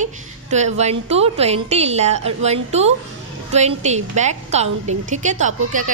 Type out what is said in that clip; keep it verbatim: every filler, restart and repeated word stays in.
One to twenty, one to twenty back counting, ठीक है। तो आपको क्या।